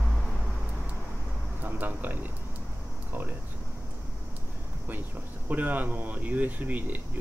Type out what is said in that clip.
3段階で変わるやつ。これにしました。これはUSB で。